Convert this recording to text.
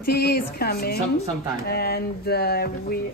Tea is coming. Sometime. And we.